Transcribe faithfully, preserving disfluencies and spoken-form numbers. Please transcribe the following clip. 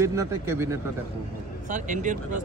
দিনতে কেবিনেটত এপ্ৰুভ হ'ব। Sir, N D এৰ।